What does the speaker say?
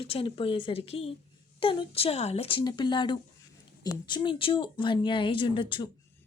చనిపోయేసరికి తను చాలా చిన్నపిల్లాడు, ఇంచుమించు 1 ఇయర్ ఏజ్ ఉండొచ్చు.